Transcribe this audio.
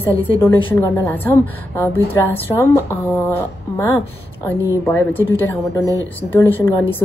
पैसाले चाहिँ डोनेसन गर्न लाग्छौँ वृद्धाश्रममा। अनि भयो भने चाहिँ दुईवटा ठाउँमा डोनेसन गर्ने।